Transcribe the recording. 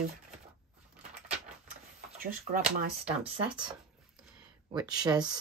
Just grab my stamp set, which is